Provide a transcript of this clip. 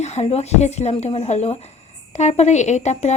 হালুয়া খেয়েছিলাম, ডিমের হালুয়া। তারপরে এটা প্রায়।